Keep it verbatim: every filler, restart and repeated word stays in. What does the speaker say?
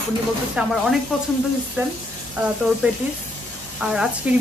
উনি বলতেছে আমার অনেক পছন্দ হয়েছে তোর পেটিস। আর আজকের।